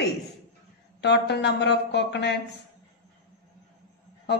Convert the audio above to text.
Trees. Total number of coconuts.